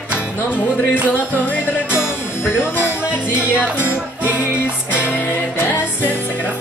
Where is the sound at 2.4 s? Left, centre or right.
Left.